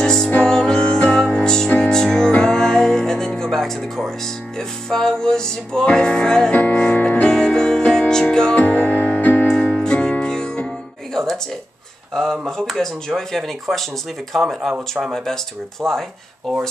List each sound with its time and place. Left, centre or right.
0.0 s music: centre; by 9.5 s left
9.8 s music: centre
12.1 s speech: centre